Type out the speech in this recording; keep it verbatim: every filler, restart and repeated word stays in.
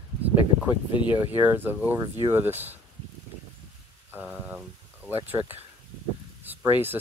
Let's make a quick video here as an overview of this um, electric spray system.